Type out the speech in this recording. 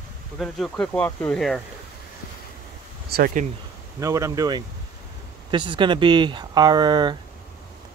We're gonna do a quick walkthrough here so I can know what I'm doing. This is gonna be our